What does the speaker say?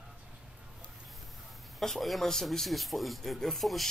That's why MSNBC is full. They're full of shit.